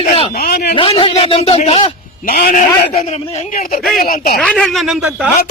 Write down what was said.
ನಾನು ಹೇಳ್ದ ನಮ್ದು ಅಂತ? ನಾನು ಹೇಳ್ದೆ ಅಂದ್ರೆ ಹೆಂಗ್ ಹೇಳ್ತಾರೆ ತೆಗಿಯಲ್ಲ ಅಂತ? ನಾನು ಹೇಳ್ದ ನಮ್ದಂತ.